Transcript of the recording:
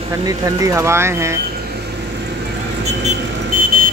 ठंडी ठंडी हवाएं हैं।